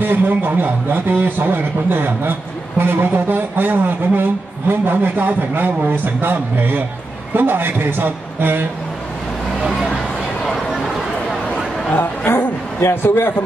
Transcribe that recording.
啲香港人，有一啲所謂嘅本地人咧，佢哋會覺得，哎呀，咁樣香港嘅家庭咧會承擔唔起啊。咁但係其實 Yeah, so we are from